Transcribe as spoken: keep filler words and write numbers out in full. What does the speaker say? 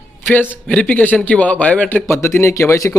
Face verification किंवा biometric पद्धतीने के Y C.